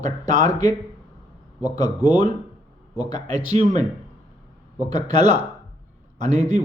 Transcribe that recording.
ఒక టార్గెట్, ఒక గోల్, ఒక అచీవ్మెంట్, ఒక కల అనేది.